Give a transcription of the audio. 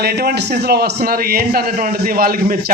ఎటువంటి స్థితిలో వస్తున్నారు ఏంటి అనేటువంటిది వాళ్ళకి మీరు.